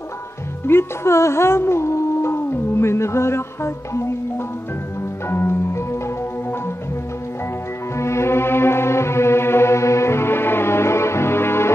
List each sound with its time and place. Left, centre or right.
0.7 s music: left
5.3 s music: left
8.0 s music: left